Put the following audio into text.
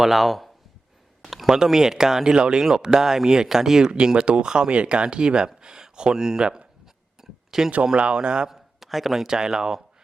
เรา มันต้องมีเหตุการณ์ที่เราเลี้ยงหลบได้ มีเหตุการณ์ที่ยิงประตูเข้า มีเหตุการณ์ที่แบบคนแบบ ชื่นชมเรานะครับ ให้กำลังใจเรา